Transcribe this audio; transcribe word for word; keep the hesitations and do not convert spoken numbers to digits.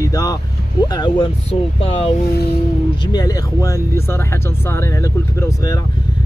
واعوان السلطة وجميع الاخوان اللي صراحة صارين على كل كبيرة وصغيره.